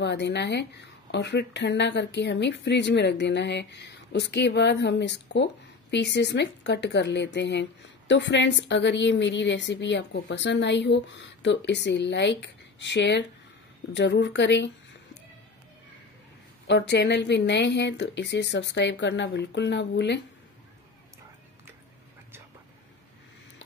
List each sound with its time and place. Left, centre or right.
0.0 s speech: left
16.6 s speech: left